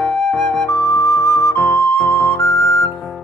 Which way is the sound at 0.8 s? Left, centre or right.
Left.